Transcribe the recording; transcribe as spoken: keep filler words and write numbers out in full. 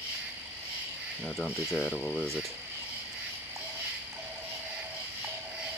No, don't do that, or we'll lose it.